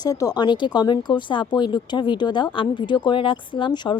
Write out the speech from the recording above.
তো অনেকে কমেন্ট করছে আপু এই লুকটার ভিডিও দাও, আমি ভিডিও করে রাখছিলাম।